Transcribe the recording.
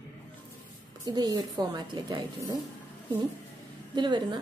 ഇത് ഈ ഒരു ഫോമാറ്റിലേക്ക് ആയിട്ടുണ്ട്. ഇനി ഇതിൽ വരുന്ന